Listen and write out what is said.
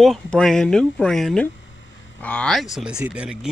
Brand new, brand new. All right, so let's hit that again.